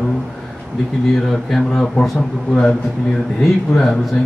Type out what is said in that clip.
कुराहरूदेखि लिएर क्यामेरा पर्सनको कुराहरूदेखि लिएर धेरै कुराहरू चाहिँ।